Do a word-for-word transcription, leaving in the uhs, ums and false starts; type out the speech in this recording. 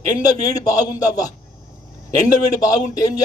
ఎండ వేడి బాగుందవ్వా, ఎండ వేడి బాగుంటే ఏం?